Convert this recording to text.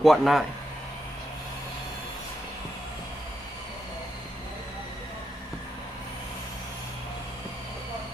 Cuộn lại.